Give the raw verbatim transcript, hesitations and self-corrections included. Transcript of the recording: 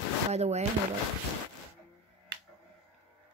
By the way, hold up.